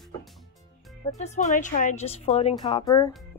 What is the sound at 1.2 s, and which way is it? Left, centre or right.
A woman's voice, left.